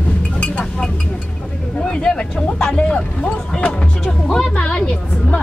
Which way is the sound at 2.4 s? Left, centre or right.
Centre.